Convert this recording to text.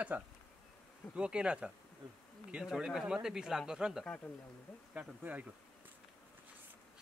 छ, टोकेन छ। खिल छोडेपछि मात्रै विष लाग्दो रहेछ नि त। कार्टुन ल्याउनु त। कार्टुन खोइ आइको।